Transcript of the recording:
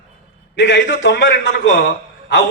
నీకు 5.92 అనుకో, ఆ.